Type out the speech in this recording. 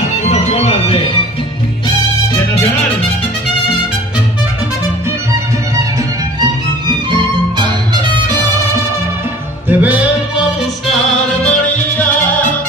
Unas colas de Nacional. Te vengo a buscar, María.